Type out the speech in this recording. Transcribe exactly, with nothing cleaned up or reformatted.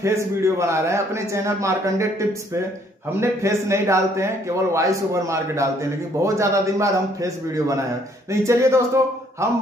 Face video बना रहे हैं अपने चैनल मार्कंडे टिप्स पे। हमने फेस नहीं डालते हैं, केवल वॉइस ओवर मार के डालते हैं, लेकिन बहुत ज्यादा दिन बाद हम फेस वीडियो बनाए हैं। लेकिन चलिए दोस्तों, हम।